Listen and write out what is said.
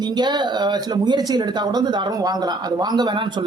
நீங்கள் சில முயற்சிகள் எடுத்தால் கூட வந்து தாராளமாக வாங்கலாம். அது வாங்க வேணாம்னு சொல்ல.